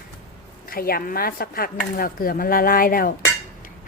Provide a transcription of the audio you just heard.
ขยำมาสักพักหนึ่งแล้วเกลือมันละลายแล้ว